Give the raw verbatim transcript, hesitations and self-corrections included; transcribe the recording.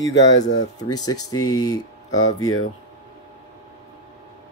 You guys a three sixty uh, view.